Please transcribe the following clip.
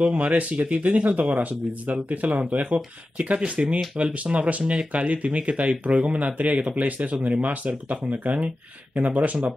Μου αρέσει γιατί δεν ήθελα να το αγοράσω digital, ήθελα να το έχω και κάποια στιγμή ευελπιστώ να βρω σε μια καλή τιμή και τα προηγούμενα τρία για το PlayStation Remaster που τα έχουν κάνει για να μπορέσω να τα